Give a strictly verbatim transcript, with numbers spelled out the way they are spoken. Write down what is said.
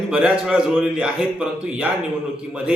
बऱ्याच वेळा जुळवलेली आहेत, परंतु या निवडणुकीमध्ये.